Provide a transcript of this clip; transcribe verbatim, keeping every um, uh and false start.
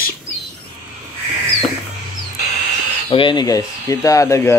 Oke, ini guys, kita ada